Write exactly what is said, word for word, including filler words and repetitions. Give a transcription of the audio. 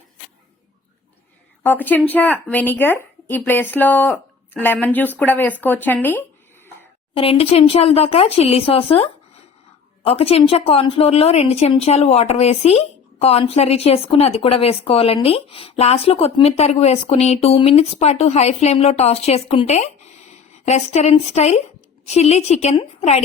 ఒక చెంచా వెనిగర్, ఈ ప్లేస్లో లెమన్ జ్యూస్ కూడా వేసుకోవచ్చండి. రెండు చెంచాల దాకా చిల్లీ సాస్, ఒక చెంచా కార్న్ఫ్లోర్లో రెండు చెంచాలు వాటర్ వేసి కార్న్ స్లర్రీ చేసుకుని అది కూడా వేసుకోవాలండి. లాస్ట్లో కొత్తిమీర తరుగు వేసుకుని టూ మినిట్స్ పాటు హై ఫ్లేమ్లో టాస్ చేసుకుంటే restaurant style chilli chicken ready.